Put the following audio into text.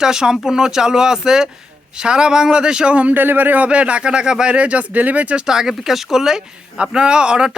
সম্পূর্ণ চালু আছে, সারা বাংলাদেশে হোম ডেলিভারি হবে, ঢাকা ঢাকা বাইরে। জাস্ট ডেলিভারি চার্জটা আগে বিকাশ করলেই আপনারা অর্ডারটা।